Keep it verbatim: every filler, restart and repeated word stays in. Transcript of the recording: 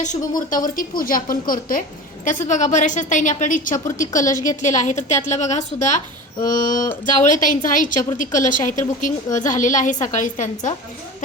शुभमुहूर्तावरती पूजा आपण करतोय. त्यासोबत बघा, बऱ्याचशाच ताईंनी आपल्याला इच्छापूर्ती कलश घेतलेला आहे. तर त्यातला बघा सुद्धा अं, जावळे ताईंचा हा इच्छापूर्ती कलश आहे. तर बुकिंग झालेलं आहे सकाळीच त्यांचं.